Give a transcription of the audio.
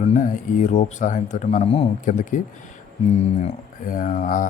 ఈ రోప్ సహాయంతో మనము కిందకి.